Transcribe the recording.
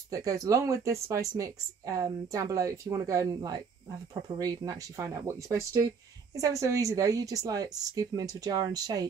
That goes along with this spice mix down below if you want to go and like have a proper read and actually find out what you're supposed to do. It's ever so easy though, you just like scoop them into a jar and shake.